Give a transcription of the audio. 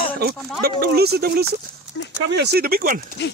Oh, don't lose it, don't lose it. Come here, see the big one.